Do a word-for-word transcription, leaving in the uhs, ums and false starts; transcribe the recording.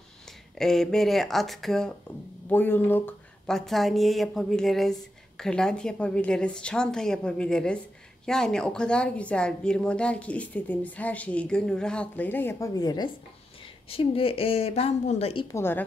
E, bere, atkı, boyunluk, battaniye yapabiliriz, kırlent yapabiliriz, çanta yapabiliriz. Yani o kadar güzel bir model ki istediğimiz her şeyi gönül rahatlığıyla yapabiliriz. Şimdi e, ben bunda ip olarak